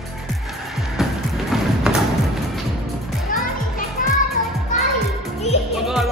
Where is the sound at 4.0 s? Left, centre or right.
Left.